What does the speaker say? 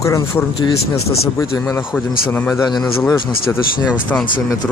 Укринформ ТВ с места событий. Мы находимся на Майдане Незалежности, а точнее у станции метро.